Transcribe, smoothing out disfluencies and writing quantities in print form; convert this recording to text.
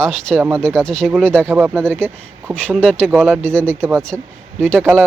আসছে আমাদের কাছে, সেগুলোই দেখাবো আপনাদেরকে। খুব সুন্দর একটা গলার ডিজাইন দেখতে পাচ্ছেন, দুইটা কালার।